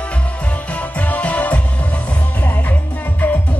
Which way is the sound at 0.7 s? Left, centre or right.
Left.